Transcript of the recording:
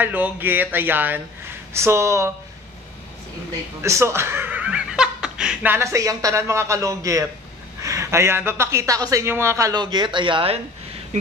Kalugit, ayan. So, nana sa iyang tanan mga kalugit. Ayan, papakita ko sa inyo mga kalugit, ayan.